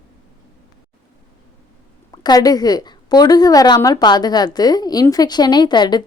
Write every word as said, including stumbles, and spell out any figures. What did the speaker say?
கடுகு பொடுகு வராமல் பாதுகாத்து இன்ஃபெக்ஷனை தடுத்து.